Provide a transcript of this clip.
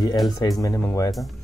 ये L size मैंने मंगवाया था।